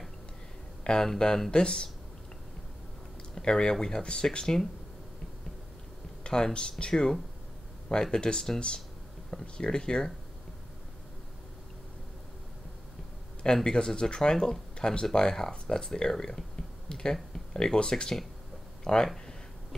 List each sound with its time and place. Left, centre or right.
0.8 s speech: centre
3.3 s speech: centre
6.2 s speech: left
13.7 s speech: centre